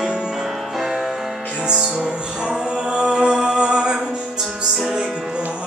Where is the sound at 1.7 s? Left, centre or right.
Centre.